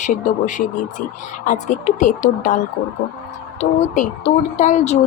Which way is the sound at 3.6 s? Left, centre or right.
Left.